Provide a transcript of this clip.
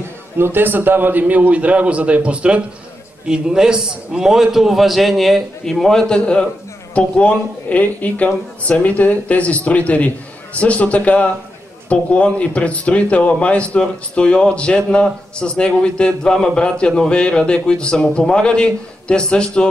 Но те са давали мило и драго, за да я построят. И днес моето уважение и моята поклон е и към самите тези строители. Също така поклон и пред строителя майстор Стойо от Жедна с неговите двама братя Нове и Раде, които са му помагали. Те също.